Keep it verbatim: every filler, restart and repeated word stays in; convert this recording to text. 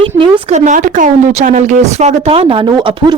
News Karnataka ಒಂದು ಚಾನೆಲ್ಗೆ ಸ್ವಾಗತ. ನಾನು ಅಪೂರ್ವ.